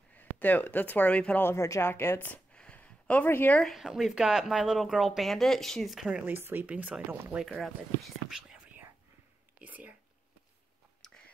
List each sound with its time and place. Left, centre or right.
0.1 s speech: left
1.4 s speech: left
2.5 s a sound: centre
3.3 s speech: left
3.6 s speech: centre
6.1 s speech: right
7.4 s speech: centre
8.3 s whispering: centre
9.6 s a sound: right